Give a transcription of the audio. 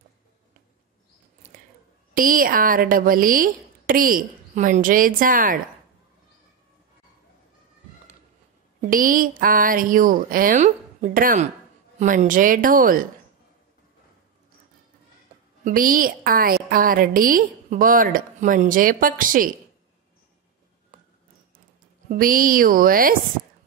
TREE tree म्हणजे झाड. DRUM drum म्हणजे ढोल. BIRD bird म्हणजे पक्षी. BUS.